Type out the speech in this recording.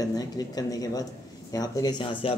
करना है। क्लिक करने के बाद यहाँ पर गाइस यहाँ से आप।